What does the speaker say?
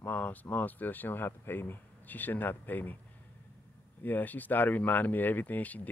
Moms feels she don't have to pay me. She shouldn't have to pay me. Yeah, she started reminding me of everything she